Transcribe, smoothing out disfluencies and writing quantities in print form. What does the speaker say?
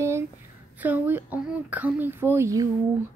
So we all coming for you.